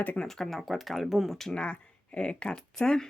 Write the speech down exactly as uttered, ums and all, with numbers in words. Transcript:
Tak na przykład na okładkę albumu czy na kartce.